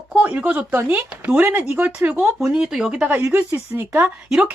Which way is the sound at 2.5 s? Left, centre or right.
Centre.